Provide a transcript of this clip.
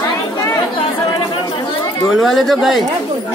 ढोल वाले तो गए।